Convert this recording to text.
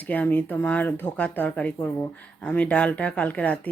আজকে আমি তোমার ধোকার তরকারি করব। আমি ডালটা কালকে রাতে।